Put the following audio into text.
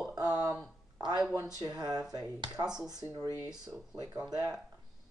I want to have a castle scenery, so click on that.